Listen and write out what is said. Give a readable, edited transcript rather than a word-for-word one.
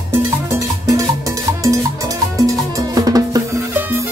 (no speech)